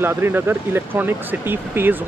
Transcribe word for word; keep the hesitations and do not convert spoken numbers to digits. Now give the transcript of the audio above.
Niladri Nagar electronic city phase.